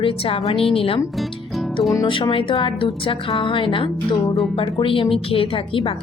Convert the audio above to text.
চা বানিয়ে নিলাম। তো অন্য সময় তো আর দুধ চা খাওয়া হয় না, তো রোববার করেই আমি খেয়ে থাকি। বাকি।